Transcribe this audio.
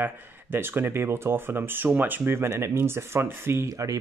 that's going to be able to offer them so much movement, and it means the front three are able